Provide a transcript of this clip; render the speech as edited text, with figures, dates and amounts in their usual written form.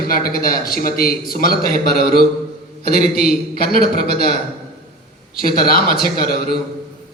ಕರ್ನಾಟಕದ ಶ್ರೀಮತಿ ಸುಮಲತಾ ಹೆಬ್ಬಾರ್ ಅವರು, ಅದೇ ರೀತಿ ಕನ್ನಡ ಪ್ರಭದ ಶ್ರೀಯುತ ರಾಮ್ ಅಜಕರ್ ಅವರು.